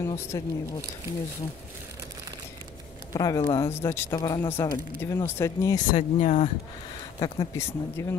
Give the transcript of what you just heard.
90 дней вот внизу. Правила сдачи товара назад. 90 дней со дня, так написано, 90.